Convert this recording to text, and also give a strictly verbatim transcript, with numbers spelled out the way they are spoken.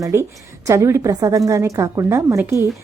చలివిడి ప్రసాదంగానే కాకుండా మనకి.